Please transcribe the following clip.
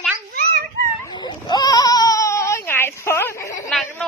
โอ้ยหงายท้องหนังโน